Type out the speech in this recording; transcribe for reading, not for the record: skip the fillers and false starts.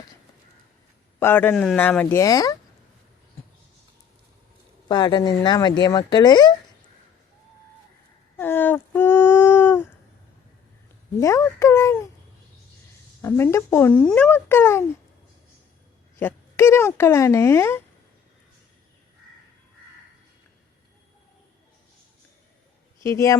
അപ്പം അവിടെ നിന്നാ മതിയേ, അപ്പം അവിടെ നിന്നാ മതിയേ മക്കള്. അപ്പോ എല്ലാ മക്കളാണ്, അമ്മന്റെ പൊന്നു മക്കളാണ്, ചക്കര മക്കളാണ്. ശരിയാ.